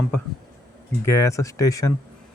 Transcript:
Gas station.